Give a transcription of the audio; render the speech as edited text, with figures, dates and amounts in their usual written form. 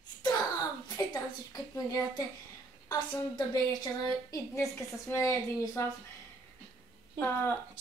Здравейте на всички, които ме гледате. Аз съм ДБГ и днес с мен е Денислав.